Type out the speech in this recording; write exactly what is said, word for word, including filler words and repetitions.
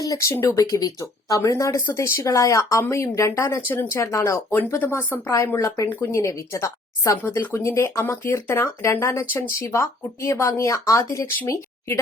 ലക്ഷം രൂപയ്ക്ക് വിറ്റു. തമിഴ്നാട് സ്വദേശികളായ അമ്മയും രണ്ടാനച്ഛനും ചേർന്നാണ് ഒൻപത് മാസം പ്രായമുള്ള പെൺകുഞ്ഞിനെ വിറ്റത്. സംഭവത്തിൽ കുഞ്ഞിന്റെ അമ്മ കീർത്തന, രണ്ടാനച്ഛൻ ശിവ, കുട്ടിയെ വാങ്ങിയ ആദിലക്ഷ്മി.